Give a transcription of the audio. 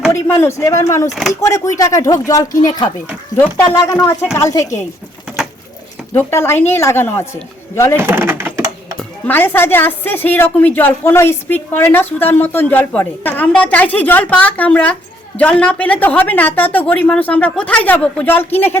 গরিব মানুষ, লেবার মানুষ কি করে 20 টাকা ঢোক জল কিনে খাবে? ঢোকটা লাগানো আছে কাল থেকেই, ঢোকটা লাইনেই লাগানো আছে জলের জন্য। মাঝে সাঝে আসছে সেই রকমই জল, কোনো স্পিড পড়ে না, সুতার মতন জল পড়ে। তা আমরা চাইছি জল পাক, আমরা জল না পেলে তো হবে না। তা তো গরিব মানুষ আমরা কোথায় যাব জল কিনে খেতে?